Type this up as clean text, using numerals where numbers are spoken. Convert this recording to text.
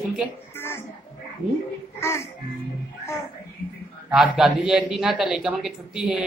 School के? हाँ। आज गांधी जयंती ना, त लइका मन के छुट्टी हे।